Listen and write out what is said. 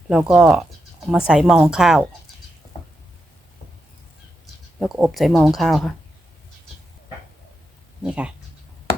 เราก็มาใส่หม้อหุงข้าว แล้วก็อบใส่หม้อหุงข้าวค่ะ นี่ค่ะ